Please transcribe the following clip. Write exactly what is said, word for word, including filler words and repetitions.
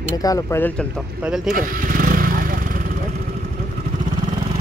निकालो, पैदल चलता हूँ, पैदल ठीक है।